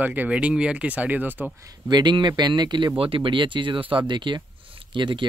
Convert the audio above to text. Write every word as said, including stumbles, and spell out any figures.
के wedding wear की साड़ी है दोस्तों, वेडिंग में पहनने के लिए बहुत ही बढ़िया चीज़ है दोस्तों। आप देखिए, ये देखिए।